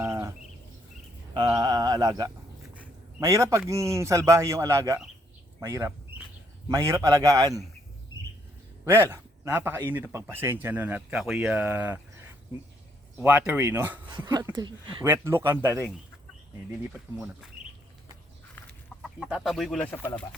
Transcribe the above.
Alaga. Mahirap pag salbahe yung alaga. Mahirap. Mahirap alagaan. Well, napakainit ang pagpasensya nun at kakoy watery, no? Water. Wet look ang dating. Eh, lilipat ko muna to. Itataboy ko lang siya palabas.